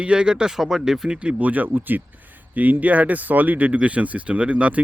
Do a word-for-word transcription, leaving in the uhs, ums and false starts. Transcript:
এই জায়গাটা সবার ডেফিনেটলি বোঝা উচিত যে India had a solid education system, that is nothing.